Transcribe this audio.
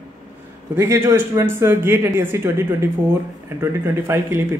तो देखिए, जो students gate and DSC 2024 and 2025 के लिए।